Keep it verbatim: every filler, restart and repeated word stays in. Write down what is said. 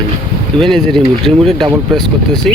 Even এই যে remote, রিমোটে double press করতেছি।